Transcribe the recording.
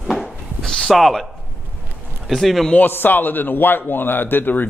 Solid. It's even more solid than the white one I did the review.